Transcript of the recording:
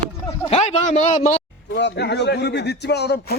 এই মা মা মা। তোরা ভিডিও গ্রুপে দিচ্ছি বা।